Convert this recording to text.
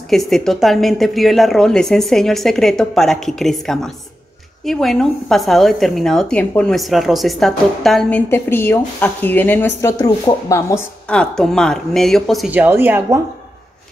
Que esté totalmente frío el arroz, les enseño el secreto para que crezca más. Y bueno, pasado determinado tiempo, nuestro arroz está totalmente frío. Aquí viene nuestro truco. Vamos a tomar medio pocillado de agua.